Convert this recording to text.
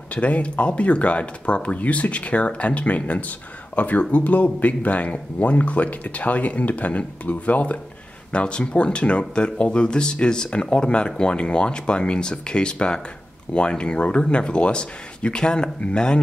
Today, I'll be your guide to the proper usage, care, and maintenance of your Hublot Big Bang One-Click Italia Independent Blue Velvet. Now, it's important to note that although this is an automatic winding watch by means of caseback winding rotor, nevertheless, you can